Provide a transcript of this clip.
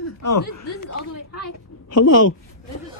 Oh. This is all the way. Hi. Hello. This is